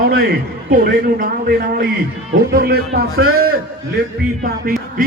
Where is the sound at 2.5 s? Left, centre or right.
Right.